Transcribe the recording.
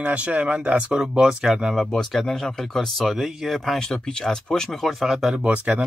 نشه، من دستگاه رو باز کردم و باز کردنش هم خیلی کار ساده ایه. 5 تا پیچ از پشت می‌خورد، فقط برای باز کردن.